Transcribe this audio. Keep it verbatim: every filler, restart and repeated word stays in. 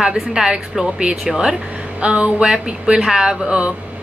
Have this entire explore page here uh, where people have uh,